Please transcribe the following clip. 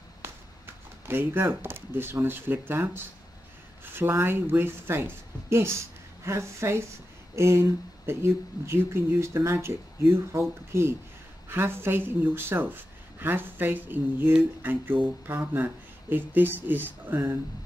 There you go. This one is flipped out. Fly with faith. Yes, have faith in that you can use the magic. You hold the key. Have faith in yourself. Have faith in you and your partner. If this is